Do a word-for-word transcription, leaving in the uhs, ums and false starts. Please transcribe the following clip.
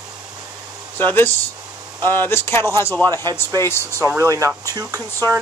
So this, uh, this kettle has a lot of headspace, so I'm really not too concerned.